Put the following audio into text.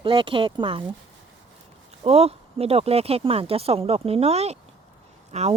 แรกแหกหมาน โอ้ ไม่ดอกแรกแหกหมานจะสองดอกน้อยๆ เอา